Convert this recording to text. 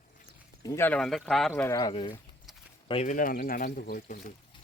இங்கால வந்து கார் வராது. இப்போ இதில் வந்து நடந்து போய்க்கொண்டு.